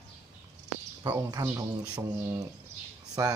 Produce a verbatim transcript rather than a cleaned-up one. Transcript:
พระองค์ท่านทรงทรง สร้าง